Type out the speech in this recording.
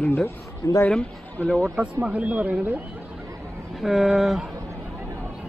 ഉണ്ട്. എന്തായാലും ലോട്ടസ് മഹൽ എന്ന് പറയുന്നത്.